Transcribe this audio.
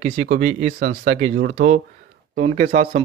किसी को भी इस संस्था की ज़रूरत हो तो उनके साथ।